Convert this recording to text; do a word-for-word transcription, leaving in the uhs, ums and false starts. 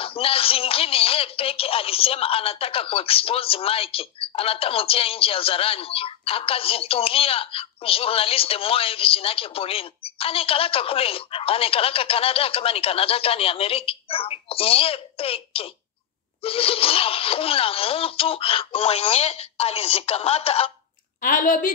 Na zingine ye peke alisema anataka kuexpose Mike, anataka mutia nje hadharani, akazitumia journaliste moya hivi jina yake Pauline, anekalaka kule, anekalaka Canada, kama ni Canada kama ni Amerika. Ye peke, hakuna mtu mwenye alizikamata. Alobi.